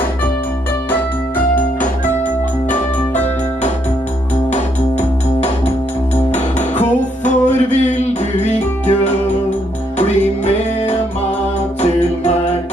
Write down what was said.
Hvorfor vil du ikke bli med meg til meg?